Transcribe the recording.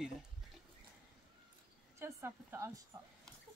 چه صفت آشغال.